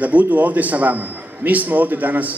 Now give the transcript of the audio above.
Da budu ovde sa vama. Mi smo ovde danas.